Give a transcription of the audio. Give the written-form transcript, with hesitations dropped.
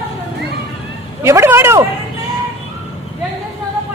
ఎవడు వాడు?